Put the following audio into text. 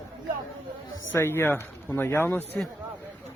Все є у наявності.